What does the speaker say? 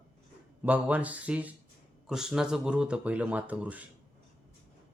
भगवान श्री कृष्णाचं गुरु होतं पहिलं मातंग ऋषी.